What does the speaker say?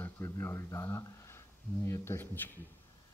Koji je bio ovih dana nije tehnički.